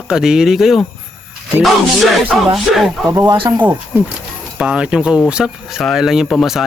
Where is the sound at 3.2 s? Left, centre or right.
Right.